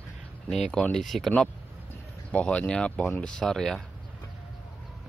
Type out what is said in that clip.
Ini kondisi kenop, pohonnya pohon besar ya.